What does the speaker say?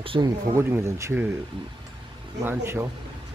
목성이 보고 중에서는 제일 많죠.